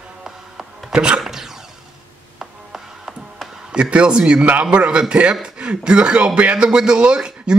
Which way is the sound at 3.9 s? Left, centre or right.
Right.